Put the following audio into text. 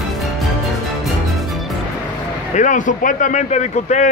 Miren, supuestamente de que usted